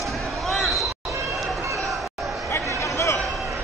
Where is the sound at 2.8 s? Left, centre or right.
Left.